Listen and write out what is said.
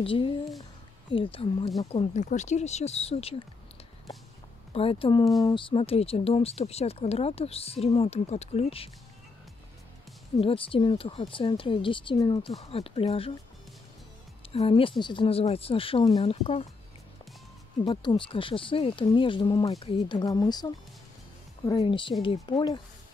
Или там однокомнатные квартиры сейчас в Сочи. Поэтому смотрите, дом 150 квадратов с ремонтом под ключ. В 20 минутах от центра, в 10 минутах от пляжа. Местность это называется Шаумяновка. Батумское шоссе. Это между Мамайкой и Дагомысом. В районе Сергей Поля.